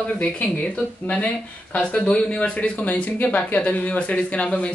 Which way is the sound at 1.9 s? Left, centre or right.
Left.